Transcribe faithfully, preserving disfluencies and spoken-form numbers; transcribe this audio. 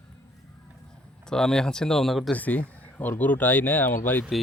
তো আমি এখন চিন্তা ভাবনা করতেছি ওর গরুটা আইনে আমার বাড়িতে।